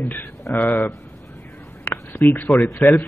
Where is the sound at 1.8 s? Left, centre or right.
Left.